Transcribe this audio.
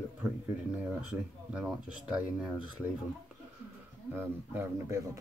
Look pretty good in there actually. They might just stay in there and just leave them. They're having a bit of a